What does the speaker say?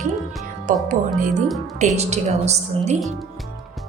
పప్పు అనేది టేస్టీగా వస్తుంది.